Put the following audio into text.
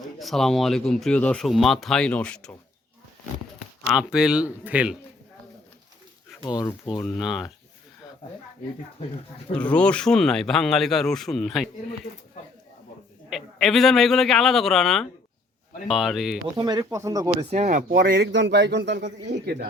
সালামু আলাইকুম প্রিয় দর্শক, মাথায় নষ্ট, আপেল ফেল, সর্বনাশ। রসুন নাই, বাঙালি কয় রসুন নাই। এবিজান ভাই, এগুলো কি আলাদা করা না? আরে প্রথম এরিক পছন্দ করেছি, হ্যাঁ, পরে এরিক জন বাইকন তখন কাছে ই কেডা।